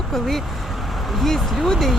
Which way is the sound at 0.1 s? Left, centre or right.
Centre.